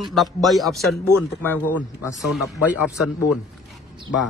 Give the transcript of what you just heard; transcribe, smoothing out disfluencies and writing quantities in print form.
13 option 4 ពុកម៉ែបងប្អូនបាទ013 option 4បាទ។